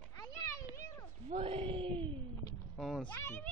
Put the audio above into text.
А я и вижу. Он спит.